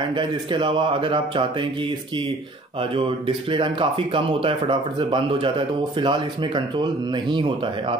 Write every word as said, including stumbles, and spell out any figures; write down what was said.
And guys इसके अलावा अगर आप चाहते हैं कि इसकी जो डिस्प्ले टाइम काफ़ी कम होता है, फटाफट से बंद हो जाता है, तो वो फ़िलहाल इसमें कंट्रोल नहीं होता है। आप।